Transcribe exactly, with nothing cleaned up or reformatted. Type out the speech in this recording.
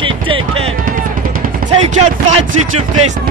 Dickhead. Take advantage of this.